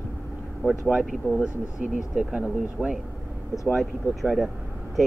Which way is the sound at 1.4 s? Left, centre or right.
Centre.